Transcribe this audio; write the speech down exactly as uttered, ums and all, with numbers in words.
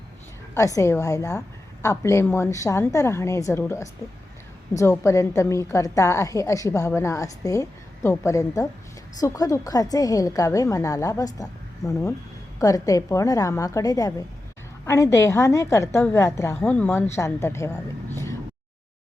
असे व्हायला आपले मन शांत राहणे जरूर असते. जोपर्यंत मी करता आहे अशी भावना असते तोपर्यंत सुखदुःखाचे हेलकावे मनाला बसतात. म्हणून कर्तेपण रामाकडे द्यावे आणि देहाने कर्तव्यात राहून मन शांत ठेवावे.